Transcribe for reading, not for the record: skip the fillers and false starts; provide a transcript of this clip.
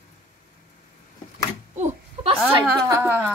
哦，它把它甩掉。